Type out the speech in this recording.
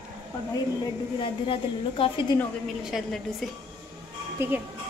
और भाई लड्डू की राधे राधे ले लो, काफ़ी दिन हो गए मिले शायद लड्डू से, ठीक है।